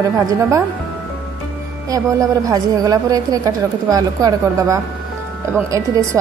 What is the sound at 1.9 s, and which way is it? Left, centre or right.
A woman's voice, centre.